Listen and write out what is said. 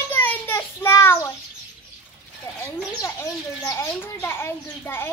Anger in this now. The anger, the anger, the anger, the anger, the